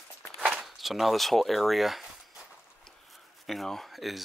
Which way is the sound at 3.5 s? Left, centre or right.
Centre.